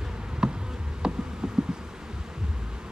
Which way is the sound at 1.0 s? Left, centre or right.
Right.